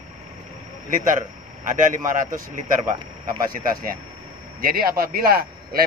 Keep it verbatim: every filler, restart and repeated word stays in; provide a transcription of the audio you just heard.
Liter. Ada lima ratus liter, Pak, kapasitasnya. Jadi apabila